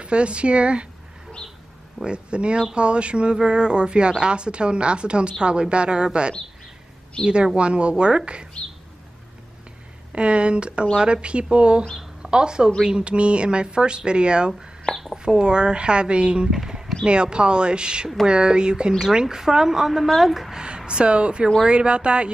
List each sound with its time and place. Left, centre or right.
0.0 s speech: right
2.0 s speech: right
10.1 s a woman's voice: right
14.9 s a sound: centre
15.2 s speech: right
16.5 s a sound: centre
17.0 s a woman's voice: right; by 20.5 s centre
20.5 s speech: right